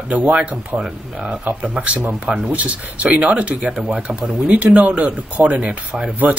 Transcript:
The y component of the maximum point, which is, so in order to get the y component, we need to know the coordinate, find the